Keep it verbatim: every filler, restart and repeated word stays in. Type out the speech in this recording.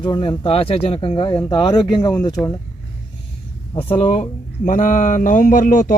చూడండి ఎంత ఆశాజనకంగా, ఎంత ఆరోగ్యంగా ఉందో చూడండి. అసలు మన నవంబర్లో.